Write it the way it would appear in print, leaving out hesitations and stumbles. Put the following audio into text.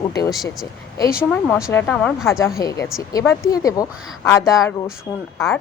উঠে এসেছে। এই সময় মশলাটা আমার ভাজা হয়ে গেছে। এবার দিয়ে দেব আদা, রসুন আর